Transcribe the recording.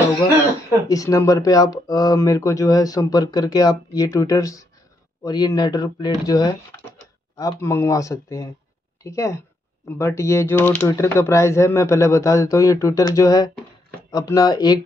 होगा। इस नंबर पे आप मेरे को जो है संपर्क करके आप ये ट्विटर्स और ये नेटवर्क प्लेट जो है आप मंगवा सकते हैं, ठीक है। बट ये जो ट्विटर का प्राइस है मैं पहले बता देता हूँ। ये ट्विटर जो है अपना एक।